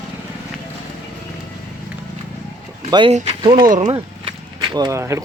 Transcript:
ಬಾಯ್ ತೊಗೊಂಡು ಹೋದ್ರನ? ಹಿಡ್ಕೊ.